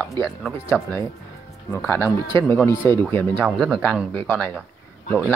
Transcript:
Điện nó bị chập đấy, nó khả năng bị chết mấy con IC điều khiển bên trong, rất là căng cái con này rồi. Lỗi.